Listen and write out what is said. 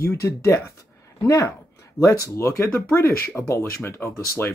You to death. Now, let's look at the British abolishment of the slave.